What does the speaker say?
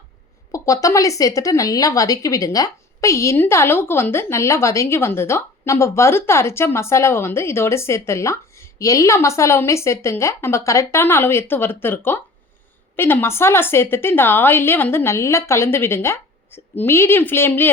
இப்போ கொத்தமல்லி சேர்த்துட்டு நல்லா வதக்கி விடுங்க. இப்போ இந்த அளவுக்கு வந்து நல்லா வதங்கி வந்ததும் நம்ம வறுத்து அரைச்ச மசாலாவை வந்து இதோடு சேர்த்துடலாம். எல்லா மசாலாவுமே சேர்த்துங்க. நம்ம கரெக்டான அளவு எடுத்து வறுத்துருக்கோம். இப்போ இந்த மசாலா சேர்த்துட்டு இந்த ஆயிலே வந்து நல்லா கலந்து விடுங்க. மீடியம் ஃப்ளேம்லேயே.